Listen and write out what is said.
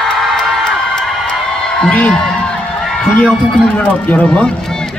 우리 군이 형 팬클럽 여러분.